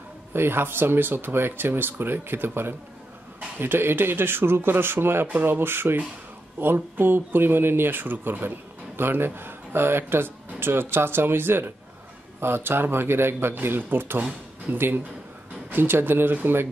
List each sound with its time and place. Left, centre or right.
0.3 s speech: right